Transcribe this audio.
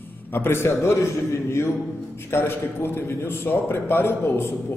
Apreciadores de vinil, os caras que curtem vinil, só preparem o bolso,